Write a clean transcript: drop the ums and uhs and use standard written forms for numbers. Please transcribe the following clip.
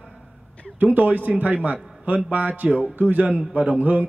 Chúng tôi xin thay mặt hơn 3 triệu cư dân và đồng hương.